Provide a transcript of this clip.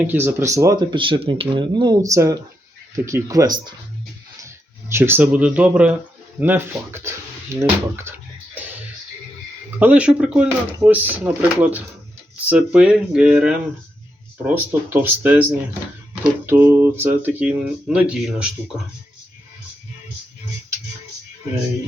Запресувати підшипники. Ну, це такий квест. Чи все буде добре? Не факт. Не факт. Але що прикольно, ось, наприклад, цепи ГРМ просто товстезні. Тобто це така надійна штука.